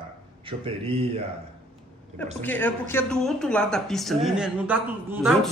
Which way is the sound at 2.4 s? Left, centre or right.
Centre.